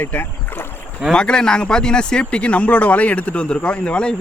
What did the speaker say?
மக்களே, நாங்கள் பார்த்தீங்கன்னா சேஃப்டிக்கு நம்மளோட வலையை எடுத்துகிட்டு வந்திருக்கோம். இந்த வலையை.